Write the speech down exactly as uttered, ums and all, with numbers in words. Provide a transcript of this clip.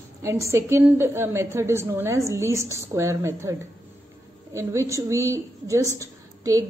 And second uh, method is known as least square method, in which we just take